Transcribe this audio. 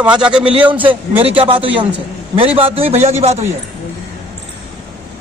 वहाँ जाके मिलिए उनसे। मेरी क्या बात हुई है उनसे? मेरी बात हुई, भैया की बात हुई है।